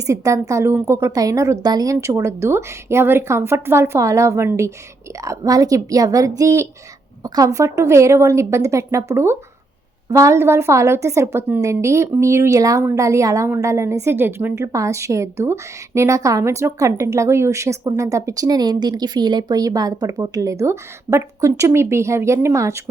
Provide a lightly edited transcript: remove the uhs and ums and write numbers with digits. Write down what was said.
సిద్ధాంతాలు ఇంకొకరి పైన రుద్దాలి అని చూడొద్దు. ఎవరి కంఫర్ట్ వాళ్ళు ఫాలో అవ్వండి. వాళ్ళకి ఎవరిది కంఫర్ట్ వేరే వాళ్ళని ఇబ్బంది పెట్టినప్పుడు వాళ్ళది వాళ్ళు ఫాలో అవుతే సరిపోతుందండి. మీరు ఎలా ఉండాలి, అలా ఉండాలి అనేసి జడ్జ్మెంట్లు పాస్ చేయొద్దు. నేను ఆ కామెంట్స్ని ఒక కంటెంట్ లాగా యూజ్ చేసుకుంటున్నాను తప్పించి నేను ఏం దీనికి ఫీల్ అయిపోయి బాధపడిపోవట్లేదు. బట్ కొంచెం మీ బిహేవియర్ని మార్చుకు.